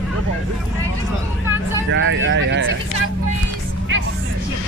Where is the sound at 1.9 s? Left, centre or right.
Right.